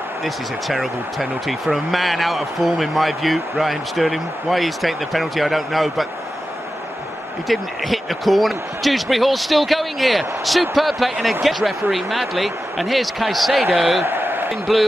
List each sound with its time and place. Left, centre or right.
0.2 s a man's voice: centre
7.4 s a man's voice: centre
14.0 s a sound: right